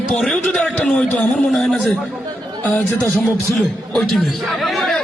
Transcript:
পরেও যদি আরেকটা নো হইতো, আমার মনে হয় না যে জেতা সম্ভব ছিল ওই টিমের।